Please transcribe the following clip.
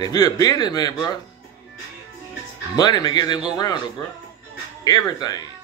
If you're a businessman, bro, money make everything go round, though, bro. Everything.